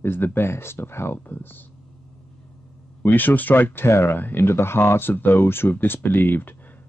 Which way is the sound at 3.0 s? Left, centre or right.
Left.